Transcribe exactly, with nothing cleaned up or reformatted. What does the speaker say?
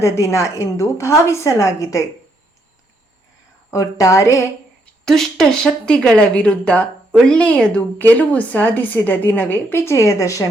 ದಿನ ಎಂದು ಭಾವಿಸಲಾಗಿದೆ. ಒಟ್ಟಾರೆ ದುಷ್ಟ ಶಕ್ತಿಗಳ ವಿರುದ್ಧ ಒಳ್ಳೆಯದು ಗೆಲುವು ಸಾಧಿಸಿದ ದಿನವೇ ವಿಜಯದಶಮಿ.